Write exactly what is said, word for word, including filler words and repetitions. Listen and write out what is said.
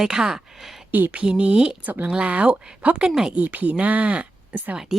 ค่ะ อี พี นี้จบลงแล้ว พบกันใหม่ อี พี หน้า สวัสดี